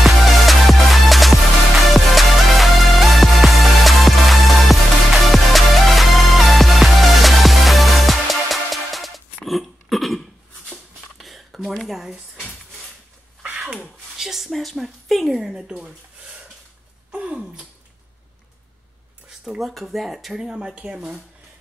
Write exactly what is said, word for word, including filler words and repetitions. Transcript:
Good morning, guys. Ow! Just smashed my finger in the door. Mm. What's the luck of that? Turning on my camera.